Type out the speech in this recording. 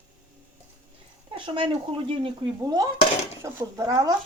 Те, що в мене в холодильнику і було, що позбирала.